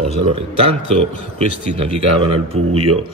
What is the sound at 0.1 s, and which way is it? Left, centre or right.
Speech, centre.